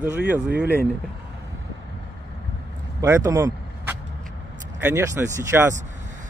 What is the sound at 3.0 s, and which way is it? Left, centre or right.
Vehicle, centre.